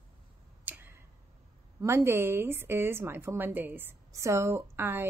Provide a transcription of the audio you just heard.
Mondays is Mindful Mondays. So I